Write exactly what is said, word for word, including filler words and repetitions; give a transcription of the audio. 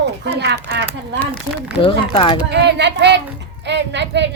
คืออาบอาบ คันว่านชื่น เออคนตาย เอ็นนายเพชรเอ็นนายเพชร.